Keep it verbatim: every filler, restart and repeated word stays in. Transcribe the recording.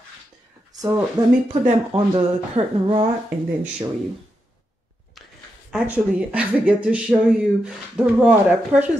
So let me put them on the curtain rod and then show you. Actually, I forget to show you the rod. I purchased.